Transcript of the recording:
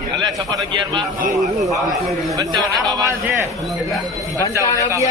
અલે 56 11માં 55 51 55 51.